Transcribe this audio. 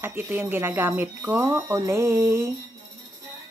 At ito yung ginagamit ko, Olay.